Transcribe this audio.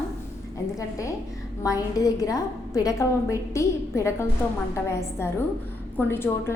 ఎందుకంటే మా ఇంటి దగ్గర పిడకలు పెట్టి పిడకలతో మంట వేస్తారు. కొన్ని చోట్ల.